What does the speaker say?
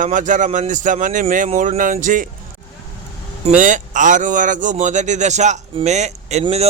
సమాచారం అందిస్తామని, మే 3 నుంచి మే 6 వరకు మొదటి దశ, మే 8.